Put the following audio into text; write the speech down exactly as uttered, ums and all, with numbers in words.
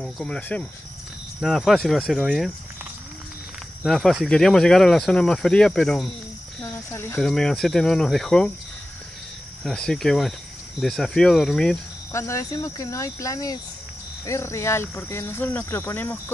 Cómo lo hacemos. Nada fácil va a ser hoy, ¿eh? Nada fácil. Queríamos llegar a la zona más fría, pero sí, no nos salió. Pero Megancete no nos dejó. Así que bueno, desafío dormir. Cuando decimos que no hay planes, es real, porque nosotros nos proponemos cosas.